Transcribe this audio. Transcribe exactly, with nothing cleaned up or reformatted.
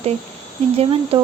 मिंजे म्हणतो.